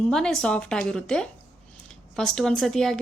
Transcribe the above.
ತುಂಬಾ ಸಾಫ್ಟ್ ಆಗಿರುತ್ತೆ. ಫಸ್ಟ್ ಒಂದು ಸತಿ.